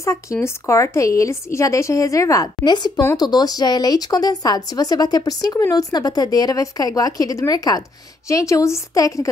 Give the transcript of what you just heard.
Saquinhos, corta eles e já deixa reservado. Nesse ponto, o doce já é leite condensado. Se você bater por 5 minutos na batedeira, vai ficar igual aquele do mercado. Gente, eu uso essa técnica.